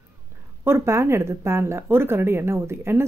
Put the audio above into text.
ஒரு பேன் எடுத்து பேனில் ஒரு கரண்டி எண்ணெய் ஊற்றி எண்ணெய்.